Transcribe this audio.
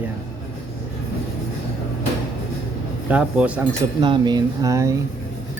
Yan. Tapos, ang soup namin ay